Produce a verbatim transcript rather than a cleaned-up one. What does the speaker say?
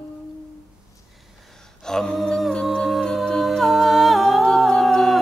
Hum.